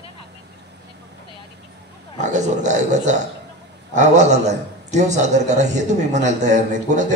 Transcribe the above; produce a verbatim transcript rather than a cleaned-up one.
मागासवर्ग आयोगाचा अहवाल आलाय, तो सादर करा, हे तुम्ही म्हणायला तयार नाहीत. कोणा.